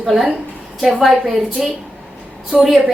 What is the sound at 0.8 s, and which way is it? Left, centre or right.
A woman's voice, centre.